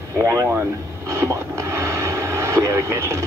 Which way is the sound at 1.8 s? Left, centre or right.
Right.